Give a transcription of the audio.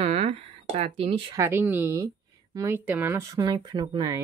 Ta tini sarini mui twmano sungnai phunuknai.